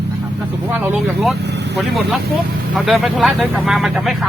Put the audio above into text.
นะครับถ้าสมมติว่าเราลงจากรถกดรีโมทล็อกปุ๊บเราเดินไปธุระเดินกลับมามันจะไม่คา